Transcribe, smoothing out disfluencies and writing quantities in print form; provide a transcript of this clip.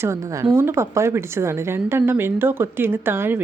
വന്നതാണ്. 3 പപ്പായ പിടിച്ചതാണ്. രണ്ടെണ്ണം എന്തോ കൊത്തി അങ്ങ് താഴെ.